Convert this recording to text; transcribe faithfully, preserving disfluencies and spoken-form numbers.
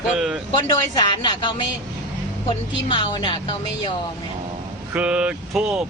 คือ คนโดยสารน่ะเขาไม่คนที่เมาน่ะเขาไม่ยอมไง คือผู้